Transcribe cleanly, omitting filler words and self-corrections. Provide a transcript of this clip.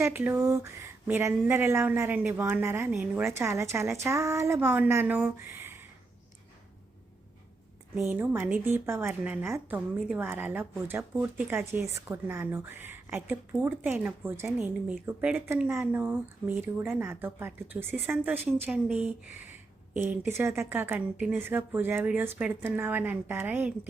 ముచ్చట్లు. మీరందరు ఎలా ఉన్నారండి? బాగున్నారా? నేను కూడా చాలా చాలా చాలా బాగున్నాను. నేను మణిదీప వర్ణన 9 వారాల పూజ పూర్తిగా చేసుకున్నాను. అయితే పూర్తయిన పూజ నేను మీకు పెడుతున్నాను. మీరు కూడా నాతో పాటు చూసి సంతోషించండి. ఏంటి జ్యోతక్క కంటిన్యూస్గా పూజా వీడియోస్ పెడుతున్నావని అంటారా ఏంటి?